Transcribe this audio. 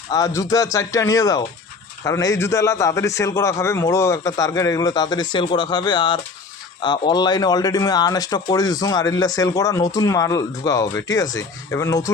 জুতা চারটা নিয়ে যাও, কারণ এই জুতালা তাড়াতাড়ি সেল করা খাবে। মোরও একটা টার্গেট, এগুলো তাড়াতাড়ি সেল করা খাবে। আর অনলাইনে অলরেডি মুই আনস্টক করে দিছুং, আর এগুলা সেল করা নতুন মাল ঢুকা হবে, ঠিক আছে? এবার নতুন।